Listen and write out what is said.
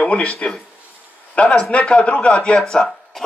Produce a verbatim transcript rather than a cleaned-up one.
Uništili. Danas neka druga djeca.